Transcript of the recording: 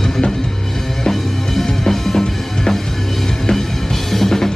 (no speech)